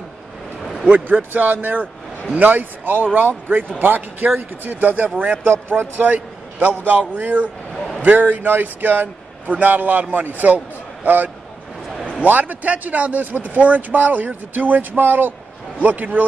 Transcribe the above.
Wood grips on there. Nice all around, great for pocket carry. You can see it does have a ramped up front sight, beveled out rear. Very nice gun for not a lot of money. So a lot of attention on this with the 4-inch model. Here's the 2-inch model, looking really